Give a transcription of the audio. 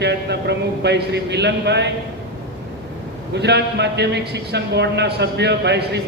પંચાયતના પ્રમુખ ભાઈ શ્રી મિલનભાઈ, ગુજરાત માધ્યમિક શિક્ષણ બોર્ડના સભ્ય ભાઈ શ્રી.